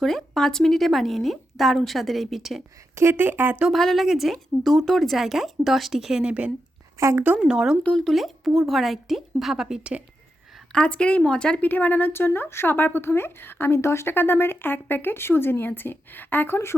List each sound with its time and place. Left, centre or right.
0.0 s a woman's voice: centre
2.9 s speech: right
3.2 s speech: right
3.7 s a woman's voice: centre
4.0 s speech: centre
4.6 s speech: centre
5.1 s a woman's voice: centre
6.2 s a woman's voice: right
7.0 s a woman's voice: right
7.4 s speech: centre
8.1 s a woman's voice: centre
10.7 s a woman's voice: left
11.6 s speech: left